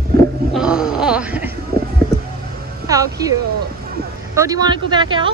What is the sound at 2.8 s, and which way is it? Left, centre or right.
Speech, centre.